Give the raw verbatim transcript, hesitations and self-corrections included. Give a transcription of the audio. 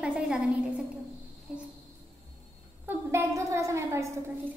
पैसा भी ज़्यादा नहीं दे सकती हूँ प्लीज़। वो बैग दो थोड़ा सा, मेरा पर्स दो प्लीज़।